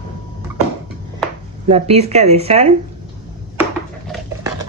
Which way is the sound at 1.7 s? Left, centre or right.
Centre.